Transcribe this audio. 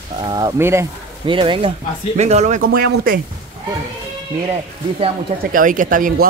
Ah, mire, mire, venga. Así. Venga, solo ve, ¿cómo se llama usted? Jorge. Mire, dice la muchacha que ve que está bien guapo.